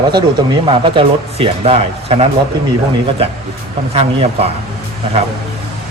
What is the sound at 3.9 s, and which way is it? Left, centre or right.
Speech, right.